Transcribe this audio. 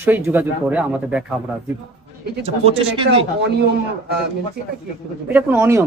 যোগাযোগ করে আমাদের ব্যাখ্যা আমরা দিব। 25 কেজি অনিয়ম, এটা কোনো অনিয়ম।